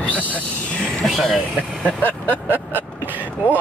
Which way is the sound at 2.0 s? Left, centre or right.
Right.